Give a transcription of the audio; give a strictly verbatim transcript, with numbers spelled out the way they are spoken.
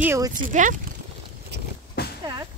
И у тебя? Так.